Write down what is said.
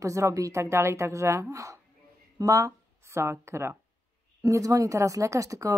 Zrobi i tak dalej, także masakra. Nie dzwoni teraz lekarz, tylko